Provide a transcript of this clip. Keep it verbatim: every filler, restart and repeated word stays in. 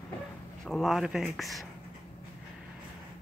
There's a lot of eggs.